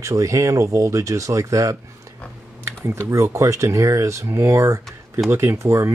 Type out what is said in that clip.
Actually handle voltages like that. I think the real question here is more if you're looking for a